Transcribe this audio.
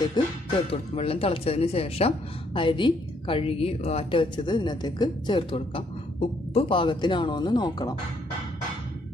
ചേർത്ത് കൊടുക്കാം. വെള്ളം തിളച്ചതിന് ശേഷം അരി കഴുകി വാറ്റ വെച്ചത് ഇതിനകത്തേക്ക് ചേർത്ത് കൊടുക്കാം. ഉപ്പ് പാകത്തിനാണോ എന്ന് നോക്കണം.